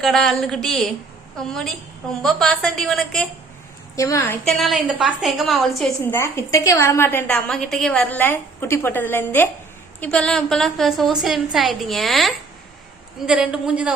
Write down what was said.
கடா அல்லுக்குட்டி, அம்மாடி ரொம்ப பாசண்டி உனக்கு. ஏம்மா இத்தனை நாள் இந்த பாசத்தை எங்கம்மா ஒழிச்சு வச்சிருந்தேன்? கிட்டக்கே வரமாட்டேன்டா, அம்மா கிட்டக்கே வரல குட்டி போட்டதுலேருந்து. இப்போல்லாம் சோசியல் ஆயிட்டீங்க. இந்த ரெண்டு மூஞ்சி தான்.